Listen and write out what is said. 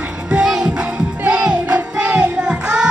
Baby, baby, baby.